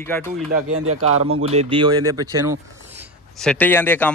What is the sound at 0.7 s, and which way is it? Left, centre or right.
Speech, right.